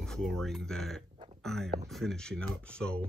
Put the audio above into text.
Flooring that I am finishing up. So